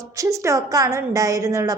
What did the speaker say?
കുറച്ച് സ്റ്റോക്കാണ് ഉണ്ടായിരുന്നുള്ളൂ.